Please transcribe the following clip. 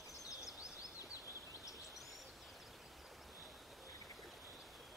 (no speech)